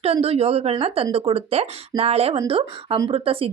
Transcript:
ಅಷ್ಟೊಂದು ಯೋಗಗಳನ್ನ ತಂದುಕೊಡುತ್ತೆ ನಾಳೆ ಒಂದು ಅಮೃತ.